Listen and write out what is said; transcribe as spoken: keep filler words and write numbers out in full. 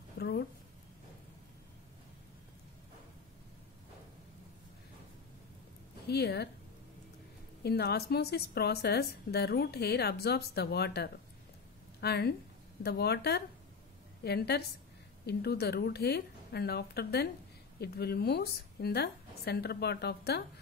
Root. Here in the osmosis process, the root hair absorbs the water and the water enters into the root hair, and after then it will move in the center part of the